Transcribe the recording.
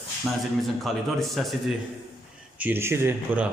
Mənzilimizin koridor hissəsidir, girişidir. Bura.